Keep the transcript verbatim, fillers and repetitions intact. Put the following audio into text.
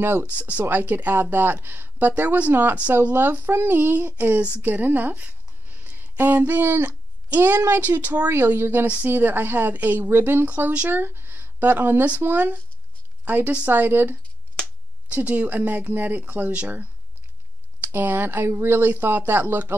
Notes so I could add that, but there was not, so love from me is good enough. And then in my tutorial, you're gonna see that I have a ribbon closure, but on this one, I decided to do a magnetic closure. And I really thought that looked a